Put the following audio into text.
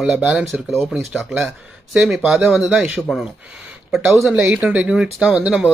Balance இருக்குல்ல opening ஸ்டாக்கில், same இப்போ அதை வந்து தான் இஷ்யூ பண்ணணும். இப்போ 1000ல் 800 யூனிட்ஸ் தான் வந்து நம்ம.